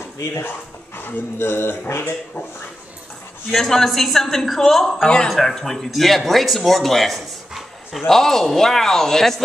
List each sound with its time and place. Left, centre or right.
0.4 s speech: left
3.5 s a woman's voice: centre
5.0 s speech: centre
5.3 s speech: centre